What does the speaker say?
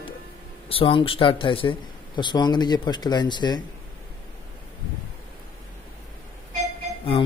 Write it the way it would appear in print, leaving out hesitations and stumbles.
Song start થાય છે, તો સોંગની જે ફર્સ્ટ લાઈન છે.